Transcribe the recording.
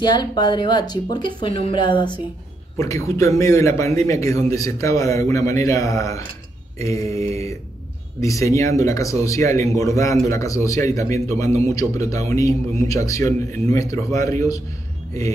Padre Bacci, ¿por qué fue nombrado así? Porque justo en medio de la pandemia, que es donde se estaba de alguna manera diseñando la casa social, engordando la casa social y también tomando mucho protagonismo y mucha acción en nuestros barrios,